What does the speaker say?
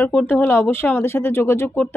করতে হলে অবশ্যই আমাদের সাথে যোগাযোগ করতে।